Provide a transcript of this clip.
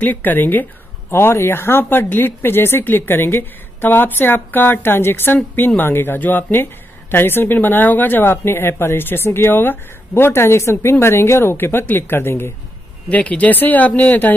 Click करेंगे और यहाँ पर डिलीट पे जैसे क्लिक करेंगे तब आपसे आपका ट्रांजैक्शन पिन मांगेगा। जो आपने ट्रांजैक्शन पिन बनाया होगा जब आपने ऐप पर रजिस्ट्रेशन किया होगा, वो ट्रांजैक्शन पिन भरेंगे और ओके पर क्लिक कर देंगे। देखिए जैसे ही आपने।